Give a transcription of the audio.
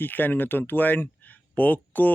Dengan tuan-tuan, pokok.